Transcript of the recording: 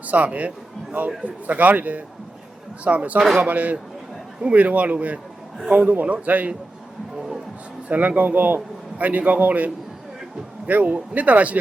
စမယ်။နောက်ဇာတ်ကားတွေလည်းစမယ်။စတဲ့ခါမှာလည်းသူ့မေတော့လိုပဲအကောင်းဆုံးပေါ့နော်။ဇာတ်ဟိုဇာတ်လမ်းကောင်းကောင်းအိုင်ဒီကောင်းကောင်းနဲ့တကယ်ကိုအနှစ်သာရရှိတဲ့။